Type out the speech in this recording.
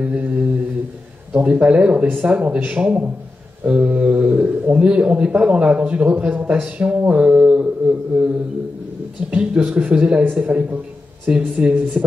Dans des palais, dans des salles, dans des chambres. On n'est pas dans une représentation typique de ce que faisait la SF à l'époque. C'est pas